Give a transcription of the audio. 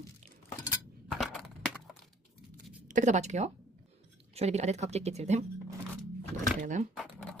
Takı tabağı çıkıyor. Şöyle bir adet cupcake getirdim. Şunu da koyalım.